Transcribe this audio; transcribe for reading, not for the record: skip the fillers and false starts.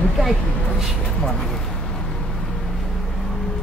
Kijk hier, shit man hier.